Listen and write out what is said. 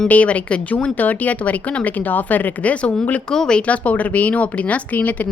டே வரைக்கும், June 30th வரைக்கும் நம்மளுக்கு இந்த ஆஃபர் இருக்குது. ஸோ உங்களுக்கும் weight loss powder வேணும் அப்படின்னா ஸ்க்ரீனில்.